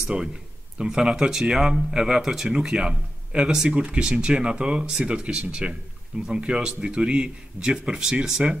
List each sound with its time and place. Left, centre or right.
0.0 s speech: centre